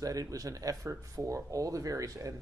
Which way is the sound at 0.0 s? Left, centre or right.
Right.